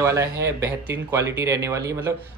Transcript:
वाला है, बेहतरीन क्वालिटी रहने वाली है। मतलब।